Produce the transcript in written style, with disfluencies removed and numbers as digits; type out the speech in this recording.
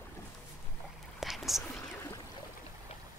Deine Sophia.